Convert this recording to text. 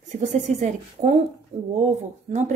Se vocês fizerem com o ovo, não